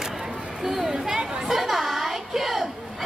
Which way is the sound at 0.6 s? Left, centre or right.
Centre.